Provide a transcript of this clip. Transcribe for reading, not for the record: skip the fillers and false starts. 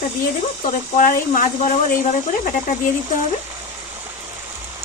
দিয়ে দেবো। তবে কড়ার এই মাঝ বরাবর এইভাবে করে ব্যাটারটা দিয়ে দিতে হবে।